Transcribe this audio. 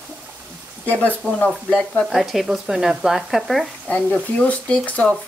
Tablespoon of black pepper. A tablespoon of black pepper. And a few sticks of